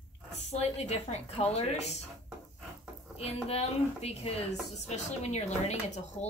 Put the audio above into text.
Slightly different colors in them because especially when you're learning, it's a whole